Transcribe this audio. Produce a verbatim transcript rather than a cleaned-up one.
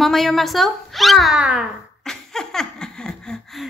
Mama your muscle? Ha.